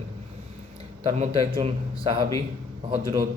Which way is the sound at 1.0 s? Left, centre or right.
Centre.